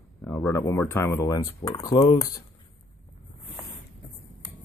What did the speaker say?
I'll run it one more time with the lens port closed.